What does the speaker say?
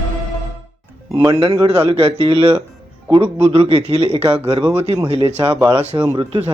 मंडणगड तालुक्यातील कुडूक बुद्रुक येथील एका गर्भवती महिलेचा बाळासह मृत्यू झाला.